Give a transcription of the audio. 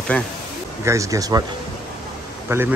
हैं। Guys, guess what? पहले मैं